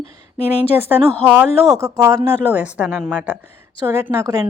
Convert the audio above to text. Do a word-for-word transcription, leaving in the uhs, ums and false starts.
నేనేం చేస్తాను, హాల్లో ఒక కార్నర్లో వేస్తాను అనమాట. సో that నాకు రెండు.